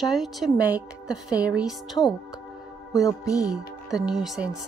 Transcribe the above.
Show to make the fairies talk will be the new sensation.